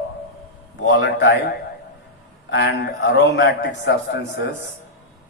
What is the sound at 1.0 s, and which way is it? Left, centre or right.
Speech, left.